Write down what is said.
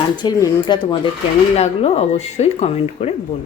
লাঞ্চের মেনুটা তোমাদের কেমন লাগলো অবশ্যই কমেন্ট করে বলো।